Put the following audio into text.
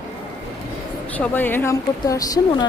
সবাই এহরাম করতে আসছেন। ওনারা।